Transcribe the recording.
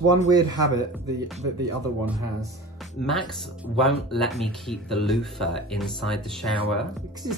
One weird habit that the other one has. Max won't let me keep the loofah inside the shower. Because it's